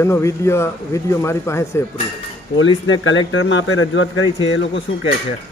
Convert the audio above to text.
એનો વિડીયો મારી પાસે છે પ્રૂફ. પોલીસને કલેક્ટરમાં આપે રજૂઆત કરી છે, એ લોકો શું કહે છે?